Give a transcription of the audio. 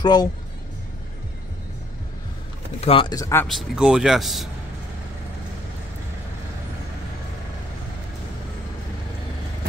Control. The car is absolutely gorgeous.